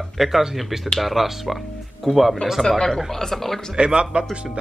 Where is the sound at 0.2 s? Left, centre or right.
Centre.